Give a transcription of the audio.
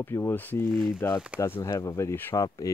You will see that doesn't have a very sharp edge.